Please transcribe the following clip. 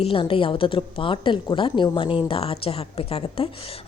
ಇಲ್ಲಾಂದರೆ ಯಾವುದಾದ್ರೂ ಪಾಟಲ್ಲಿ ಕೂಡ ನೀವು ಮನೆಯಿಂದ ಆಚೆ ಹಾಕಬೇಕಾಗತ್ತೆ.